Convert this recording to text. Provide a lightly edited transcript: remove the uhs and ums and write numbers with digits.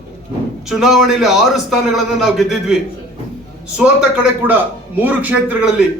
ಚುನಾವಣೆಯಲ್ಲಿ 6 ಸ್ಥಾನಗಳನ್ನು ನಾವು ಗೆದ್ದಿದ್ವಿ. ಸೋತ ಕಡೆ ಕೂಡ 3 ಕ್ಷೇತ್ರಗಳಲ್ಲಿ.